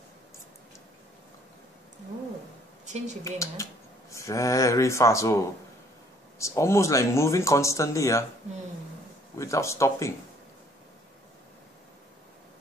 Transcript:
Oh, change again, huh? Very fast, oh. It's almost like moving constantly, without stopping.